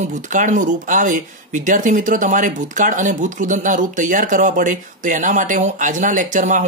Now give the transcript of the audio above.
ભૂતકાળનું રૂપ આવે. વિદ્યાર્થી મિત્રો, તમારે ભૂતકાળ અને ભૂતકૃદંતના રૂપ તૈયાર કરવા પડે, તો એના માટે હું આજના લેક્ચરમાં.